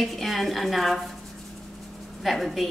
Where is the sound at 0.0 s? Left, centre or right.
Centre.